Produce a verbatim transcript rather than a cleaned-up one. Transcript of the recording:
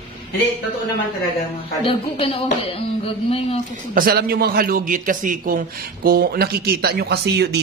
Hindi, totoo naman talaga mga kalugit. Dagko ka na okay ang gagmay nga kuko. Kasi alam niyo mga kalugit, kasi kung, kung nakikita niyo kasi dito.